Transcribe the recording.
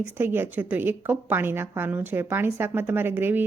Mix થઈ ગયા છે તો 1 કપ પાણી નાખવાનું છે. પાણી શાકમાં તમારે ગ્રેવી.